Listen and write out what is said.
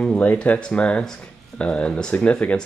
Latex mask, and the significance